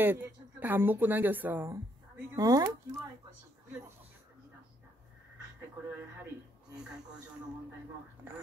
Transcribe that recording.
다 안 먹고 남겼어? 어? でこれはやはり外交上の問題も。